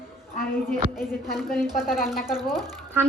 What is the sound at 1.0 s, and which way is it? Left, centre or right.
A woman's voice, centre.